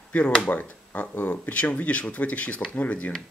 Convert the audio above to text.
Первый байт. Причем, видишь, вот в этих числах 0, 1.